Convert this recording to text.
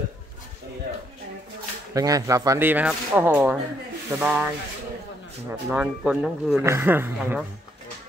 เป็นไงหลับฝันดีไหมครับ โอ้โห สบาย ครับนอนกลนทั้งคืนเลยนะ